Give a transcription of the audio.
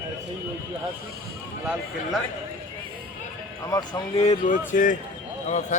সেই ঐতিহাসিক লাল কেল্লা। আমার সঙ্গে রয়েছে আমার।